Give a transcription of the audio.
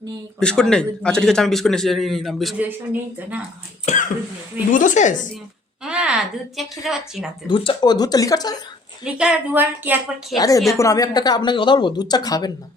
নেই কোনো। বিস্কুট নেই? আচ্ছা ঠিক আছে, আমি বিস্কুট নিয়ে নিলাম বিস্কুট। দুধ ওইসব নেই তো না ঘরে, দুধ নেই। তুমি দুধও শেষ? হ্যাঁ, দুধ চা খেতে পারছি না তো। দুধ চা, ও দুধ চা, লিকার চা। লিকার দুবার কি একবার খেয়েছি। আরে দেখুন, আমি একটা আপনাকে কথা বলবো, দুধ চা খাবেন না।